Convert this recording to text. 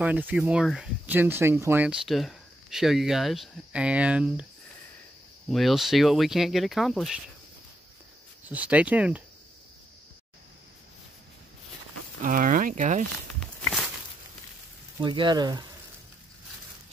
Find a few more ginseng plants to show you guys, and we'll see what we can't get accomplished. So stay tuned. Alright guys, we got a